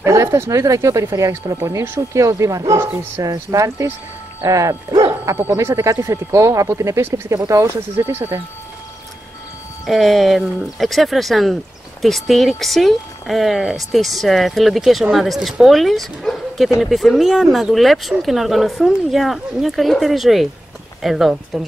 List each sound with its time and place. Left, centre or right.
0.0 s speech: right
9.8 s speech: centre